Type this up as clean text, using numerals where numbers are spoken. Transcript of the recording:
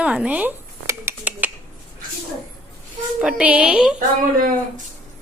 అనే పొట్టి. తమ్ముడు.